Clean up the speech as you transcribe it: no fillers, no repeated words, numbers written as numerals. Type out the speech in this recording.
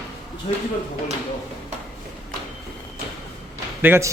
저희 집은 더 걸리죠. 내가.